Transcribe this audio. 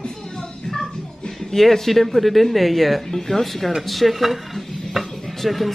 Yeah, she didn't put it in there yet. Here you go. She got a chicken. Chicken.